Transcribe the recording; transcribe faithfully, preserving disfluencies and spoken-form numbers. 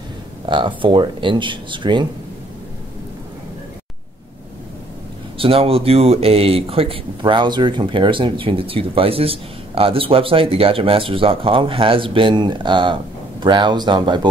uh, four inch screen. So now we'll do a quick browser comparison between the two devices. Uh, this website, the gadget masters dot com, has been uh, browsed on by both.